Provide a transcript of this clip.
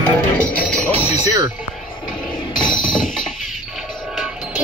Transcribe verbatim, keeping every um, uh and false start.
Oh, she's here.